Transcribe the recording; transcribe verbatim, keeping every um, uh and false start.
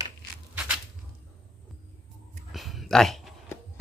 Đây.